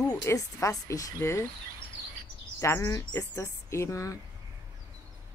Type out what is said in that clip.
Ist, was ich will, dann ist das eben.